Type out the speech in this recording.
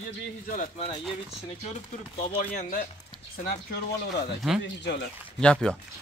Behijolat, mana yeb ichishini ko'rib turibdi, olib borganda sinab ko'rib olaveradi aka, behijolat. Gap yo'q.